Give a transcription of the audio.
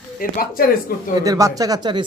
এর বাচ্চা রেস করতে হবে। এদের বাচ্চা কাচ্চা।